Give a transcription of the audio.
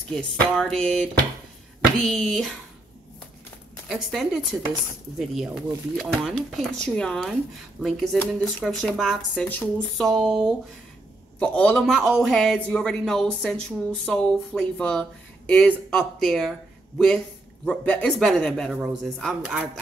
Get started. The extended to this video will be on Patreon. Link is in the description box. Sensual Soul. For all of my old heads, you already know Sensual Soul flavor is up there with, it's better than Better Roses. I